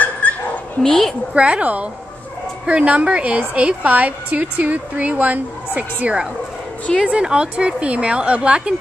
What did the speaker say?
Meet Gretel. Her number is 85223160. She is an altered female, a black and